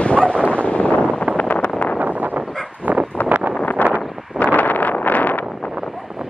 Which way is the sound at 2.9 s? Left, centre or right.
Right.